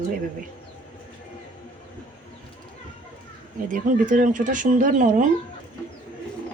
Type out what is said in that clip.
এভাবে। এই দেখুন, ভিতরের অংশটা সুন্দর নরম।